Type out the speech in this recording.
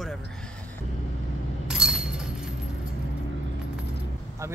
Whatever. I'm